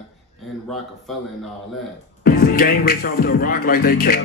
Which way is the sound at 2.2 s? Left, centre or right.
Left.